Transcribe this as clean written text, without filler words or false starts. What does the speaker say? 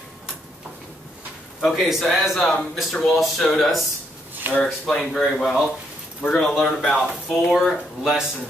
Okay, so as Mr. Walsh showed us, or explained very well, we're going to learn about four lessons.